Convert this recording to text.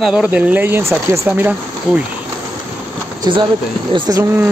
Ganador de Legends, aquí está, mira. Uy. ¿Sí sabe? Este es un